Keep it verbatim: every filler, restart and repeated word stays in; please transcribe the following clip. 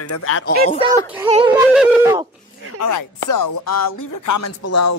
At all. It's okay. All right, so uh, leave your comments below.